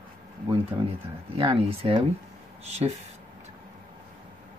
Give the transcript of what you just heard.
0.83، يعني يساوي shift.